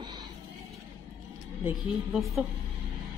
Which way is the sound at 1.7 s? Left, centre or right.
Centre.